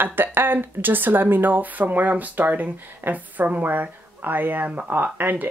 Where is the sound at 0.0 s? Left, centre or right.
Right.